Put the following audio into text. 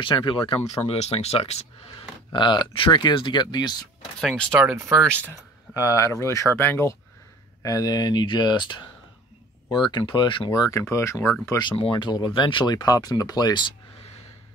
Understand people are coming from, this thing sucks. Trick is to get these things started first at a really sharp angle, and then you just work and push and work and push and work and push some more until it eventually pops into place.